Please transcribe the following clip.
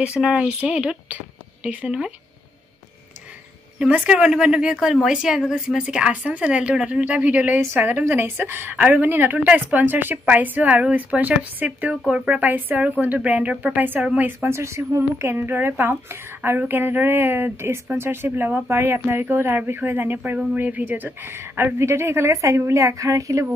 Conditioner আহিছে এইটোত, দেখিছে নহয়। নমস্কাৰ বন্ধু বান্ধৱীসকল, মই চিয়াবিক চিমাচিকে আছাম চেনেলটোৰ নতুন এটা ভিডিঅ'লৈ স্বাগতম জনাইছোঁ। আৰু মানে নতুন এটা স্পনচাৰশ্বিপ পাইছোঁ, আৰু স্পনচাৰশ্বিপটো ক'ৰ পৰা পাইছোঁ আৰু কোনটো ব্ৰেণ্ডৰ পৰা পাইছোঁ আৰু মই স্পনচাৰশ্বিপসমূহ কেনেদৰে পাওঁ আৰু কেনেদৰে স্পনচাৰশ্বিপ ল'ব পাৰি, আপোনালোকেও তাৰ বিষয়ে জানিব পাৰিব মোৰ এই ভিডিঅ'টোত। আৰু ভিডিঅ'টো শেষলৈকে চাই দিব বুলি আশা ৰাখিলোঁ।